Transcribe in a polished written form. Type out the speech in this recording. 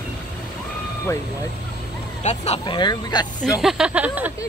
Wait, what? That's not fair. We got so.